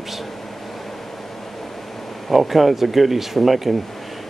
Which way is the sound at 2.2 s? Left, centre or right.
Centre.